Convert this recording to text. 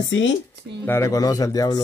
Sí. La reconoce el diablo.